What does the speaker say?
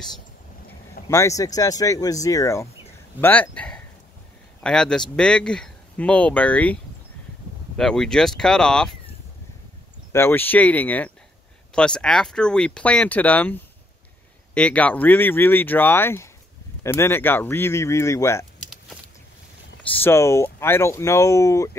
My success rate was 0, but I had this big mulberry that we just cut off that was shading it. Plus, after we planted them, it got really, really dry, and then it got really, really wet. So I don't know.